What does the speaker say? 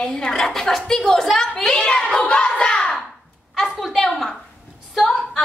Rata fastigosa! Pira cucosa! Escolteu-me, som